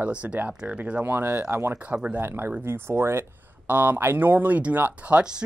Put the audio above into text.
Wireless adapter because I wanna cover that in my review for it. I normally do not touch